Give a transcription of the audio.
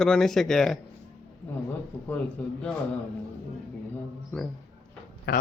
કરવાની છે કે? વસ્તુ કોઈ છે દેવા. હા.